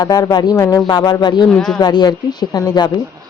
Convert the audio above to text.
দাদার বাড়ি, মানে বাবার বাড়ি ও নিজের বাড়ি আর কি, সেখানে যাবে।